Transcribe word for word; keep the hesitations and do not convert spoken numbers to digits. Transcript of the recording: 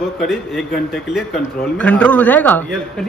वो करीब एक घंटे के लिए कंट्रोल में कंट्रोल हो जाएगा।